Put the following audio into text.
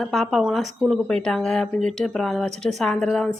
பாப்பாவங்களாம் ஸ்கூலுக்கு போயிட்டாங்க அப்படின்னு சொல்லிட்டு அப்புறம் அதை வச்சுட்டு சாயந்தரம் தான் வந்து.